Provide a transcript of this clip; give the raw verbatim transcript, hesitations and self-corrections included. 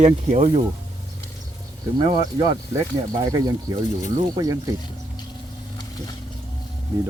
ยังเขียวอยู่ ถึงแม้ว่ายอดเล็กเนี่ยใบก็ยังเขียวอยู่ ลูกก็ยังติด มี